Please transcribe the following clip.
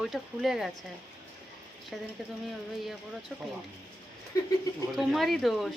ওইটা খুলে গেছে সেদিনকে তুমি ওই ইয়ে করেছো, তোমারই দোষ।